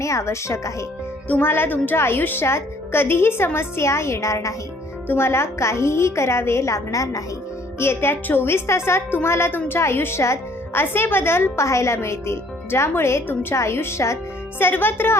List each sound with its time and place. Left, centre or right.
0.0 s speech: left
1.3 s a woman's voice: left
5.0 s a woman's voice: left
7.8 s a woman's voice: left
14.6 s a woman's voice: left